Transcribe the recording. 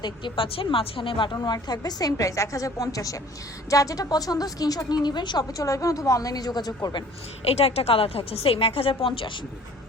দেখতে পাচ্ছেন মাঝখানে বাটন ওয়ার্ক থাকবে, সেম প্রাইস 1050-এ। যার যেটা পছন্দ স্ক্রিনশট নিয়ে নেবেন, শপে চলে আসবেন অথবা অনলাইনে যোগাযোগ করবেন। এটা একটা কালার থাকছে, সেম 1050।